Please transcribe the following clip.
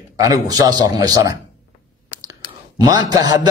Anigu saasaan rumaysana maanta.